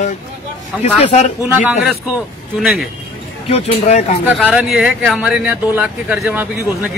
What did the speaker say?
हम किसके सर पुनः कांग्रेस को चुनेंगे। क्यों चुन रहे हैं कांग्रेस? इसका कारण ये है कि हमारे यहाँ 2 लाख की कर्ज माफी की घोषणा की।